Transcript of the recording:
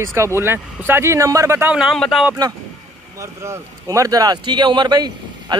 इसका बोलना है। उस्ताद जी नंबर बताओ, नाम बताओ अपना। उमर दराज। ठीक है उमर भाई।